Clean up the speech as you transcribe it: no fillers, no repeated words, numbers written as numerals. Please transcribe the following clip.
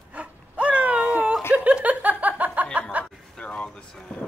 Oh no! They're all the same.